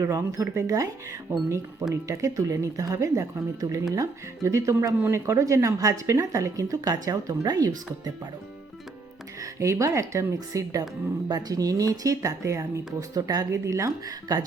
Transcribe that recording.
রং ধরবে গায়ে, অমনি পনিরটাকে তুলে নিতে হবে। দেখো আমি তুলে নিলাম। যদি তোমরা মনে করো যে না ভাজবে না, তাহলে কিন্তু কাঁচাও তোমরা ইউজ করতে পারো। এইবার একটা মিক্সির বাটি নিয়ে নিয়েছি, তাতে আমি পোস্তটা আগে দিলাম, কাজু।